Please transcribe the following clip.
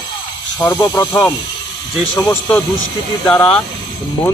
সর্বপ্রথম যে সমস্ত দুষ্কৃতীর দ্বারা।